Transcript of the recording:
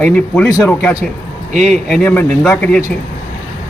અહીંની પોલીસે રોક્યા છે, એની અમે નિંદા કરીએ છીએ.